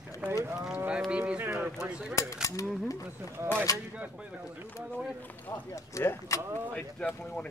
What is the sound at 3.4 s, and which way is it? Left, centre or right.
Speech, right.